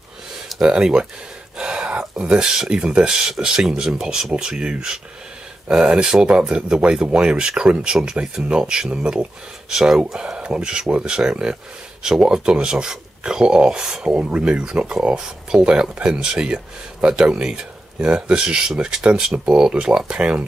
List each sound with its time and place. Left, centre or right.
0.7 s speech: centre
1.6 s a sound: centre
2.1 s speech: centre
10.1 s speech: centre
14.1 s speech: right